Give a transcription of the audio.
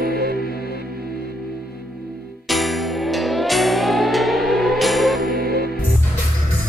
(no speech)